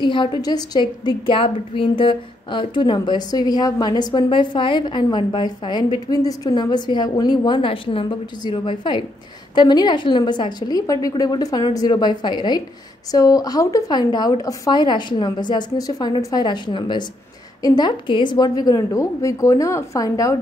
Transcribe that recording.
You have to just check the gap between the two numbers. So we have minus 1 by 5 and 1 by 5, and between these two numbers we have only one rational number, which is 0 by 5. There are many rational numbers actually, but we could able to find out 0 by 5, right? So how to find out a 5 rational numbers? They're asking us to find out 5 rational numbers. In that case, what we're going to do, we're going to find out